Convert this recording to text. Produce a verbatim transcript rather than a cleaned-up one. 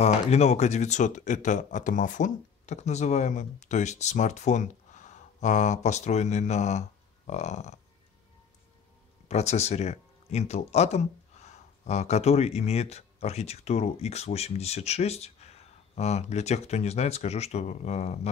Lenovo ка девятьсот — это атомофон, так называемый, то есть смартфон, построенный на процессоре Intel Atom, который имеет архитектуру икс восемьдесят шесть. Для тех, кто не знает, скажу, что на